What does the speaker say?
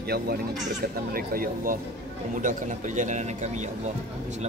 Ya Allah, dengan keberkatan mereka, ya Allah, memudahkanlah perjalanan kami, ya Allah.